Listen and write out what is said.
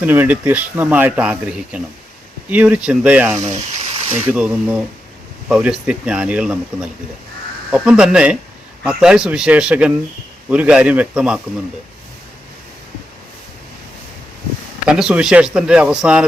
വേണ്ടി തീക്ഷ്ണമായിട്ട് ആഗ്രഹിക്കണം. ഈ ഒരു ചിന്തയാണ് എനിക്ക് തോന്നുന്നു പൗരസ്ത്യജ്ഞാനികൾ നമുക്ക് നൽകുക. ഒപ്പം തന്നെ മത്തായി സുവിശേഷകൻ ഒരു കാര്യം വ്യക്തമാക്കുന്നുണ്ട്. തന്റെ സുവിശേഷത്തിന്റെ അവസാന